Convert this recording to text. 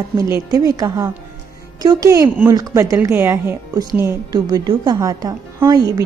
में लेते हुए कहा, क्योंकि मुल्क बदल गया है। उसने दुबुदु कहा था। हाँ, ये भी।